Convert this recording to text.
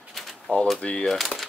All of the